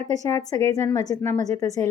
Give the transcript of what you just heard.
कशा आहात सगळेजण? मजेत ना? मजेत असेल.